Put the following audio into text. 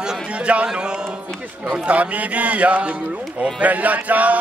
Partigiano, portami via, oh bella ciao.